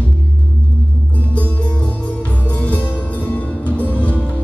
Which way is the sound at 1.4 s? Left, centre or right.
Left.